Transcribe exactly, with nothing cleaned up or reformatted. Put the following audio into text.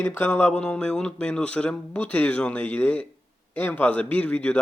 Beğenip kanala abone olmayı unutmayın dostlarım. Bu televizyonla ilgili en fazla bir video daha.